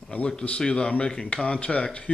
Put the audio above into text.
I look to see that I'm making contact